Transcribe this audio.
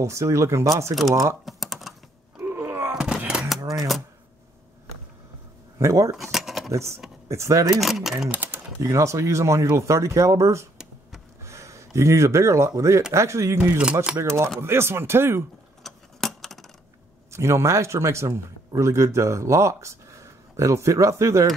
Silly looking bicycle lock. Turn it around. And it works. It's that easy. And you can also use them on your little 30 calibers. You can use a bigger lock with it. Actually, you can use a much bigger lock with this one too. You know, Master makes some really good locks that'll fit right through there.